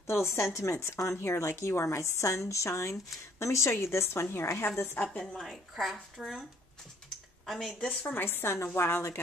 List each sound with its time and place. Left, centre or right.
0.0 s speech: left
5.4 s speech: centre
7.4 s speech: centre
8.1 s speech: left